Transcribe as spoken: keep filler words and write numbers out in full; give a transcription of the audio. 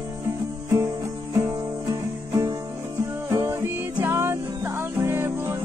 যদি জানতাম রে।